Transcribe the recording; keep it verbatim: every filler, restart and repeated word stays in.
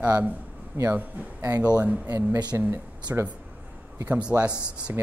um, you know, angle and, and mission sort of becomes less significant.